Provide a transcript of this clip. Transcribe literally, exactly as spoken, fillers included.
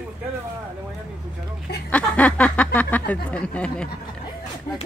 Usted le va, le voy a dar mi cucharón.